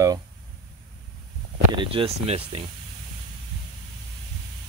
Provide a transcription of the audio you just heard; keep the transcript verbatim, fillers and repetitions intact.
Get it just misting.